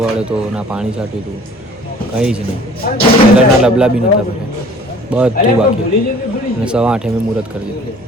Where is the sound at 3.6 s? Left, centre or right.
Centre.